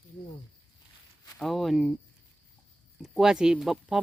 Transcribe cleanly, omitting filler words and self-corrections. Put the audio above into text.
เอาอัน กว่าสิบ่พอ